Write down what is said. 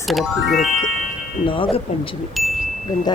சிறப்பு இருக்குது. நாகபஞ்சமி.